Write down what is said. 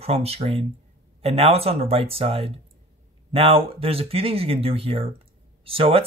Chrome screen, and now it's on the right side. Now, there's a few things you can do here. So let's